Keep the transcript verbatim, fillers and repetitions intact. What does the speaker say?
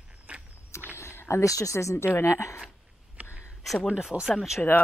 And this just isn't doing it. It's a wonderful cemetery though.